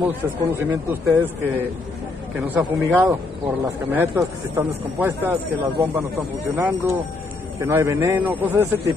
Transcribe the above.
Es conocimiento de ustedes que no se ha fumigado por las camionetas que se están descompuestas, que las bombas no están funcionando, que no hay veneno, cosas de ese tipo.